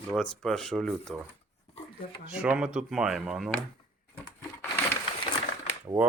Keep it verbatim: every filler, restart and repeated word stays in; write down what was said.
двадцять першого лютого. Що ми тут маємо? Ну? Вау.